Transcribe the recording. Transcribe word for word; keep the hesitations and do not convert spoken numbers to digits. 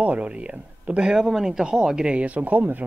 Igen. Då behöver man inte ha grejer som kommer från.